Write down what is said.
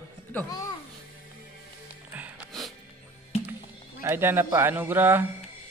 Apa tu? Aidan dapat anugerah.